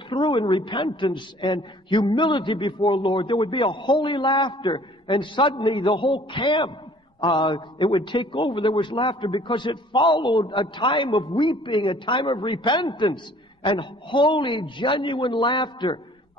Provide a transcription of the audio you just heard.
Through in repentance and humility before the Lord, there would be a holy laughter, and suddenly the whole camp, it would take over. There was laughter because it followed a time of weeping, a time of repentance, and holy, genuine laughter.